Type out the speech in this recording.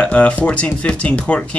14-15 Court King.